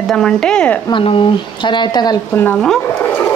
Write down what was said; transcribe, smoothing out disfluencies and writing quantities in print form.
చేద్దామంటే మనం రైతా కలుపుకుందాము.